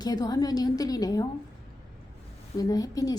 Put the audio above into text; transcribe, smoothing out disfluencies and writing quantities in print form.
걔도 화면이 흔들리네요. 여기는 해피니스.